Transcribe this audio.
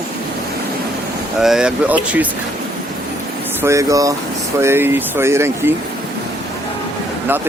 Jakby odcisk swojej ręki na tym.